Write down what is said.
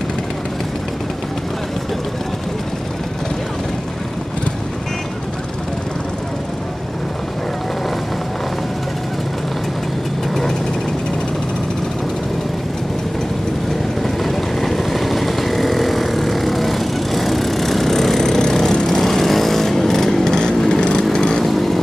(no speech)